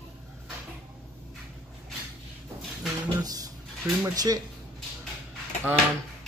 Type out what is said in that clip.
And that's pretty much it.